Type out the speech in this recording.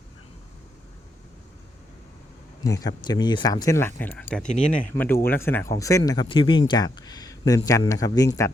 นี่ครับจะมี 3 เส้นหลักเนี่ยแหละแต่ทีนี้เนี่ยมาดูลักษณะของเส้นนะครับที่วิ่งจาก เนินจันทร์นะครับ วิ่งตัด